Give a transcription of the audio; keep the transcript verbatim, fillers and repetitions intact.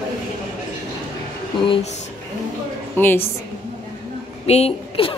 Ngis. Ngis. Pink.